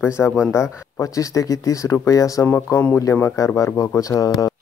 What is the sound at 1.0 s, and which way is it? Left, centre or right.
Speech, left.